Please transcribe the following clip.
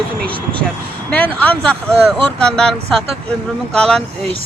Özüm eşitmişəm. Mən ancaq orqanlarımı satıb ömrümün qalan.